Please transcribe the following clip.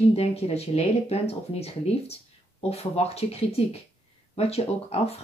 Denk je dat je lelijk bent of niet geliefd, of verwacht je kritiek. Wat je ook